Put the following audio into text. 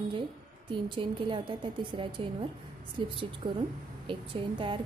म्हणजे 3 चेन केल्या होत्या त्या तिसऱ्या चेनवर स्लिप स्टिच करून एक चेन तयार.